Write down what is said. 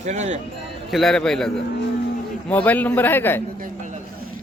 खिलारे बैलाचा. Mobile number आहे काय?